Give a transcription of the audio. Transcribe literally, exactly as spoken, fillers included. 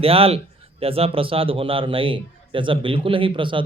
द्याल त्याचा प्रसाद होणार नाही, त्याचा बिलकुलही प्रसाद.